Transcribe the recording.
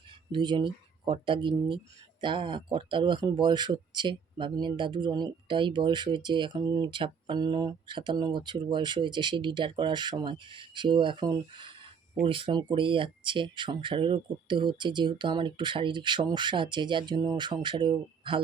দুজনই কর্তা গিন্নি। তা কর্তারও এখন বয়স হচ্ছে, বাবিনের দাদুর অনেকটাই বয়স হয়েছে, এখন 56-57 বছর বয়স হয়েছে, সে রিটায়ার করার সময়। সেও এখন পরিশ্রম করেই যাচ্ছে, সংসারেরও করতে হচ্ছে। যেহেতু আমার একটু শারীরিক সমস্যা আছে, যার জন্য সংসারেও হাল।